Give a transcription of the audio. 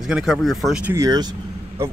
It's going to cover your first 2 years of